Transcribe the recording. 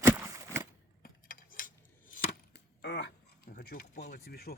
А, гачок в палець війшов.